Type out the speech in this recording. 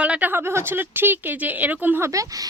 গলাটা হবে হচ্ছিল ঠিক এই যে এরকম হবে।